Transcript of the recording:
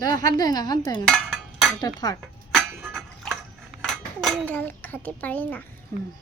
হাত দেয় না, হাত দেয় না, ওটা থাক। আমি ঝাল খেতে পারি না। হুম।